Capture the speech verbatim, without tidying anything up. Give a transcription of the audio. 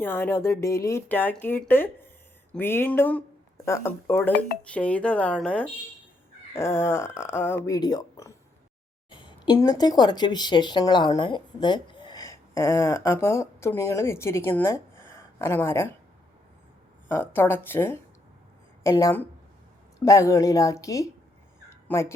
ഞാനത് ഡിലീറ്റാക്കിയിട്ട് വീണ്ടും അപ്ലോഡ് ചെയ്തതാണ് വീഡിയോ. ഇന്നത്തെ കുറച്ച് വിശേഷങ്ങളാണ് ഇത്. അപ്പോൾ തുണികൾ വെച്ചിരിക്കുന്ന അലമാര തുടച്ച് എല്ലാം ബാഗുകളിലാക്കി മാറ്റി.